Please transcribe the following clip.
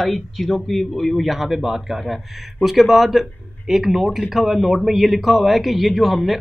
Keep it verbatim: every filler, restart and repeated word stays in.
सारी चीज़ों की वो यहाँ पे बात कर रहा है। उसके बाद एक नोट लिखा हुआ है, नोट में ये लिखा हुआ है कि ये जो हमने।